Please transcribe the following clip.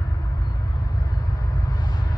(no speech)